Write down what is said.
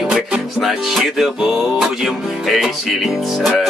Значит, будем веселиться.